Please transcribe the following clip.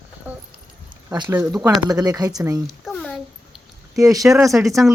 असलं दुकानातलं लय खायचं नाही. ते शरीरासाठी चांगलं.